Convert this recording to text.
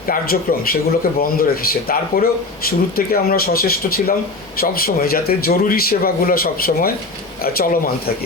কার্যক্রম সেগুলোকে বন্ধ রেখেছে। তারপরেও শুরু থেকে আমরা সচেষ্ট ছিলাম সবসময় যাতে জরুরি সেবাগুলো সবসময় চলমান থাকে।